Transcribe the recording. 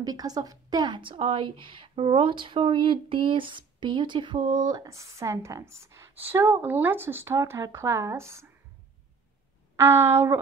Because of that, I wrote for you this beautiful sentence. So let's start our class. Our